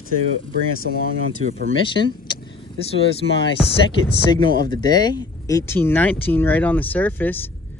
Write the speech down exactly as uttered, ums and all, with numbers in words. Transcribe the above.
To bring us along onto a permission. This was my second signal of the day, eighteen nineteen right on the surface.